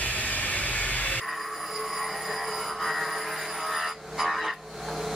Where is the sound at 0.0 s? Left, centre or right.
Left.